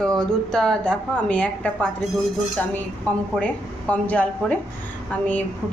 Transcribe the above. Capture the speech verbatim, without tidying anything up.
তো দুধটা দেখো, আমি একটা পাত্রে দুধ দুধ আমি কম করে, কম জাল করে আমি ফুটিয়ে।